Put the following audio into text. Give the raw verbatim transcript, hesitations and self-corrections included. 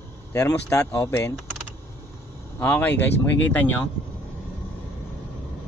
Thermostat open. Okay guys, makikita nyo.